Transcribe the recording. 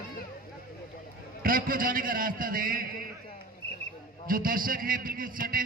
Truck को जाने का रास्ता दे। जो दर्शक है बिल्कुल सटे।